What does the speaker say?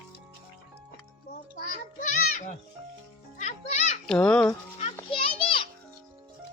હા.